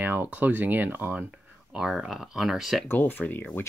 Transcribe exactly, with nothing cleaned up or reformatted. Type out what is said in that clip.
Now closing in on our uh, on our set goal for the year, which